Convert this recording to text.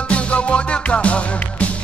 Think about the car.